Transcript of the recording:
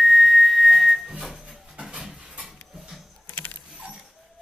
(no speech)